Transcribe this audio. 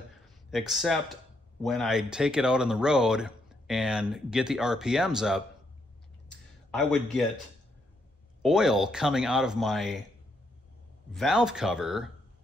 Except when I take it out on the road and get the RPMs up, I would get oil coming out of my valve cover.